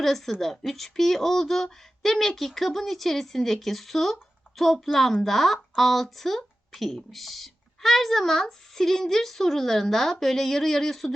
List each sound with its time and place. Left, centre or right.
0.3 s speech: centre